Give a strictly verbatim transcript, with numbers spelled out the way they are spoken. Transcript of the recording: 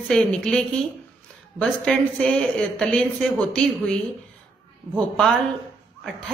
से निकलेगी। Bus stand से तलेन से होती हुई भोपाल अट्ठाईस।